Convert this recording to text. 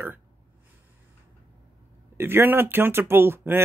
If you're not comfortable,